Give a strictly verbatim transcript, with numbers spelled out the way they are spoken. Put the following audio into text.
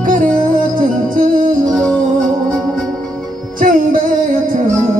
کریا چنچلو چمبے۔